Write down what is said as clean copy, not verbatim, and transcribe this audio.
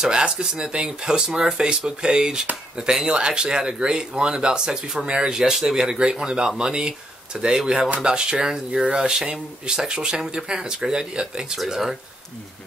So ask us anything, post them on our Facebook page. Nathaniel actually had a great one about sex before marriage. Yesterday we had a great one about money. Today we have one about sharing your shame, your sexual shame with your parents. Great idea. Thanks, Razar. Right. Mm-hmm.